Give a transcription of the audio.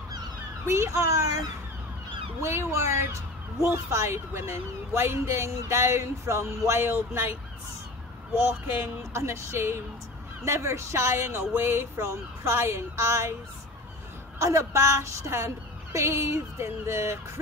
We are wayward, wolf-eyed women winding down from wild nights, walking unashamed, never shying away from prying eyes, unabashed and bathed in the